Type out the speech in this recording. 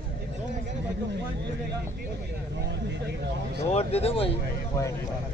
दो और दे दो भाई।